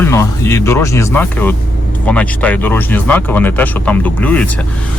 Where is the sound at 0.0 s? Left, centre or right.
Centre.